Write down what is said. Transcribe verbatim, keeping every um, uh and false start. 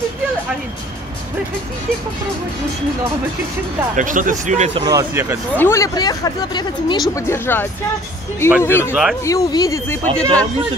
А говорит, вы хотите попробовать осьминога? Мы кричим, да. Так что ты с Юлей собралась ехать? Юля приехала, хотела приехать и Мишу поддержать. И Поддержать? увидеться, и увидеться, и поддержать. А что Миша?